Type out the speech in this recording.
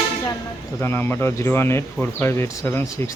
জান্নাত। তো তার নাম্বারটা 0184587 6।